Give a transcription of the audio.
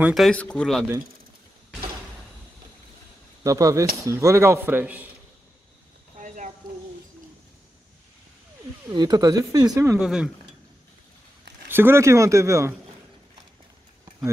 Ruim que tá escuro lá dentro. Dá pra ver sim. Vou ligar o flash. Faz a porra. Eita, tá difícil, hein, mano, pra ver. Segura aqui, Juan TV, ó.